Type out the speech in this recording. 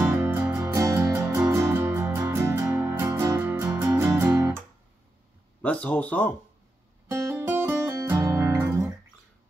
That's the whole song.